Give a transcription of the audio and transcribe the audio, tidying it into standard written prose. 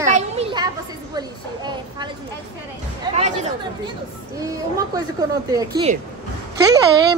Vai humilhar vocês no boliche. É, fala de novo. É diferente. Fala de novo. E uma coisa que eu notei aqui, quem é